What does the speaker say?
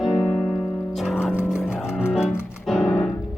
잠들어.